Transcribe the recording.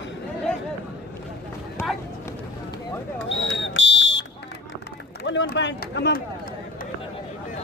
Only 1 point. Come on.